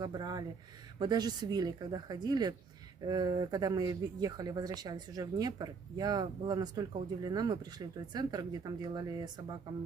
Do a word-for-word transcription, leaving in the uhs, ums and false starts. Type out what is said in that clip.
Забрали. Мы даже с Вилей, когда ходили, э, когда мы ехали, возвращались уже в Днепр, я была настолько удивлена, мы пришли в той центр, где там делали собакам.